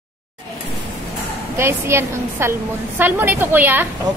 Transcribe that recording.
Guys, yan ang salmon. Salmon ito, kuya?